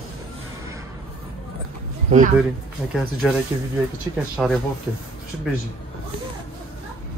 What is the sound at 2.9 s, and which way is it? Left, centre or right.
Speech, centre.